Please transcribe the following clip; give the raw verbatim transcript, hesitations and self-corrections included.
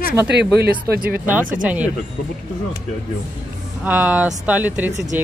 Смотри, были сто девятнадцать они. Это, как будто ты женский отдел. А стали тридцать девять.